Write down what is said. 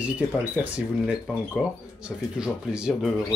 N'hésitez pas à le faire si vous ne l'êtes pas encore. Ça fait toujours plaisir de.